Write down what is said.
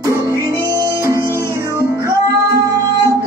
দুঃখিনী দুঃখ।